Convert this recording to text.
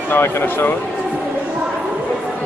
Now I cannot show it.